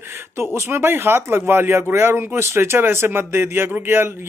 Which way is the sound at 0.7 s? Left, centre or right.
Right.